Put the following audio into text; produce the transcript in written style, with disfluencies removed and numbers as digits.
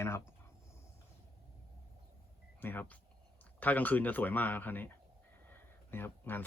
นะครับ นี่ครับ ถ้ากลางคืนจะสวยมากครับคันนี้ นี่ครับงาน